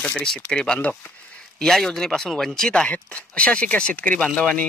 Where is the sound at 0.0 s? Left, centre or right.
Centre.